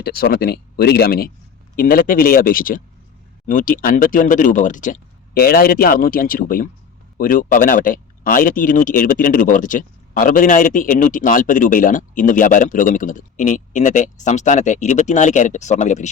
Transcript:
സ്വർണത്തിന് ഒരു ഗ്രാമിന് ഇന്നലത്തെ വിലയെ അപേക്ഷിച്ച് 159 രൂപ വർദ്ധിച്ച് 7605 രൂപയും ഒരു പവനാവട്ടെ 1272 രൂപ വർദ്ധിച്ച് 60,840 രൂപയിലാണ് ഇന്ന് വ്യാപാരം പുരോഗമിക്കുന്നത്. ഇനി ഇന്നത്തെ സംസ്ഥാനത്തെ 24 ക്യാരറ്റ് സ്വർണ്ണവില.